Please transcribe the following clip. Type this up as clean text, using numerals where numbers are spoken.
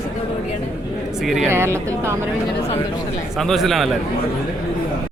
സ്വീകരിക്കാൻ. കേരളത്തിൽ താമര വിരിഞ്ഞൊരു സന്തോഷമല്ലേ? സന്തോഷത്തിലാണ് എല്ലാവരും.